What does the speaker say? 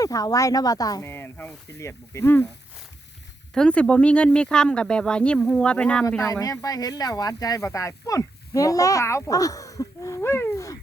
เฒ่าไว้เนาะบ่าวตาย แม่นเฮาซีเรียสบ่เป็น ถึงสิบ่มีเงินมีคำก็แบบว่ายิ้มหัวไปนำพี่น้องเอ้ย แนมไปเห็นแล้วหวานใจบ่ตายปุ้น เห็นแล้ว หมวกขาวๆพุ่น